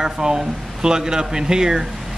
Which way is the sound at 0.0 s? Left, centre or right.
Centre.